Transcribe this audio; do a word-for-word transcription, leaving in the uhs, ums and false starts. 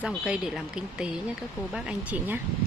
Dòng cây để làm kinh tế nhé các cô bác anh chị nhé.